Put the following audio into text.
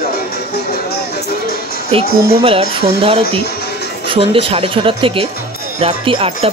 এই কুম্ভ মেলার সন্ধ্যা আরতি সন্ধ্যে 6:30টার থেকে রাত্রি 8টা।